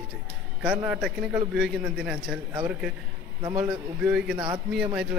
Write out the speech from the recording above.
കാരണം ആ ടെക്നിക്കുകൾ ഉപയോഗിക്കുന്ന എന്തിനാ വെച്ചാൽ അവർക്ക് നമ്മൾ ഉപയോഗിക്കുന്ന ആത്മീയമായിട്ടുള്ള.